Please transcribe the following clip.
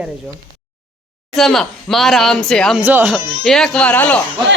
રહેજો. મારા આમ છે, આમ જો એક વાર હાલો.